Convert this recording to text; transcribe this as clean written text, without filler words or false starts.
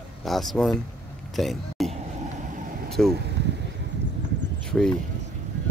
Last one, 10, 2, 3.